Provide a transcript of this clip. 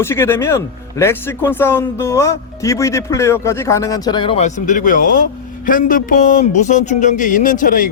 보시게 되면 렉시콘 사운드와 DVD 플레이어까지 가능한 차량이라고 말씀드리고요. 핸드폰 무선 충전기 있는 차량이고.